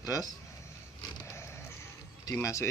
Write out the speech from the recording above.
Terus dimasukin.